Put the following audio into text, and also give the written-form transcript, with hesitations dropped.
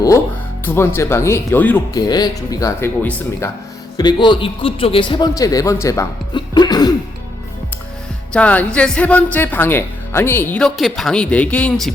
두 번째 방이 여유롭게 준비가 되고 있습니다. 그리고 입구 쪽에 세 번째, 네 번째 방. 자, 이제 세 번째 방에, 아니 이렇게 방이 4개인 집.